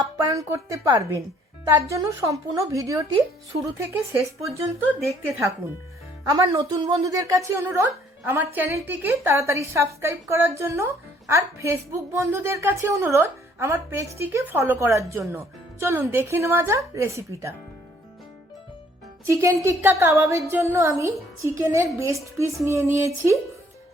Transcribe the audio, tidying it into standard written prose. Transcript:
আপ্যায়ন করতে পারবেন। তার জন্য সম্পূর্ণ ভিডিওটি শুরু থেকে শেষ পর্যন্ত দেখতে থাকুন। আমার নতুন বন্ধুদের কাছে অনুরোধ, আমার চ্যানেলটিকে তাড়াতাড়ি সাবস্ক্রাইব করার জন্য, আর ফেসবুক বন্ধুদের কাছে অনুরোধ, আমার পেজটিকে ফলো করার জন্য। চলুন দেখে নেওয়া যাক রেসিপিটা। চিকেন টিক্কা কাবাবের জন্য আমি চিকেনের বেস্ট পিস নিয়ে নিয়েছি।